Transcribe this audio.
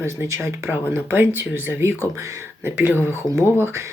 Визначають право на пенсію за віком на пільгових умовах.